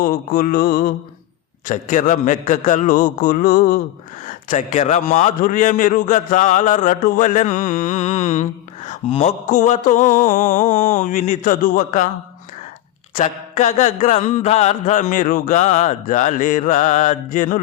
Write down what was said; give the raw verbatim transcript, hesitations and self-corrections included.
లోకులు చక్కెర మెక్కక లోకులు చక్కెర మాధుర్యమెరుగ చాల రటువలెన్ మక్కువతో విని చదువక చక్కగా గ్రంథార్థమెరుగా జాలే రాజ్యను.